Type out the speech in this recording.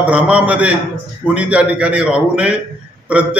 भ्रमामध्ये कोणी त्या ठिकाणी राहू नये. प्रत्येक.